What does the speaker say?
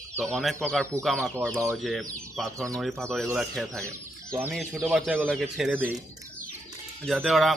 তো অনেক প্রকার পোকামাকড় বা ওই যে পাথর, নুড়ি পাথর এগুলা খেয়ে থাকে। তো আমি এই ছোটো বাচ্চাগুলোকে ছেড়ে দিই যাতে ওরা।